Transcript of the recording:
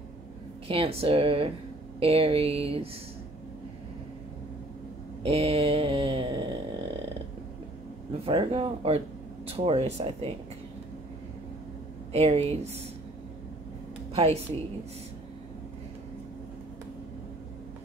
Cancer, Aries, and Virgo or Taurus, I think. Aries, Pisces.